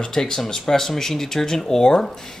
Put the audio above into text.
Take some espresso machine detergent, or